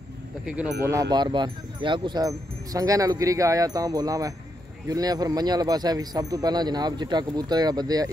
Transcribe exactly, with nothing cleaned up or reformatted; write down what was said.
तकी किनो बोलना बार बार या कुछ संगै नाल गिरी के आया तां बोलना मैं। जुलने फिर मंझां आह्ले पास्सै भी। सब तो पैह्लां जनाब चिट्टा कबूतर जेह्ड़ा बद्धे।